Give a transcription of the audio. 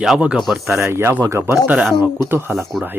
ಯಾವಾಗ ಬರ್ತಾರೆ, ಯಾವಾಗ ಬರ್ತಾರೆ ಅನ್ನುವ ಕುತೂಹಲ ಕೂಡ.